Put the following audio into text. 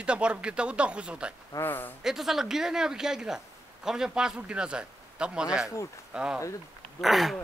जितना बर्फ गिरता है उतना खुश होता है। हाँ। ये तो साला गिरे नहीं, अभी क्या गिरा, कम से कम 5 फुट गिरना चाहिए तब मजा आएगा। 5 फुट? हाँ। अभी तो।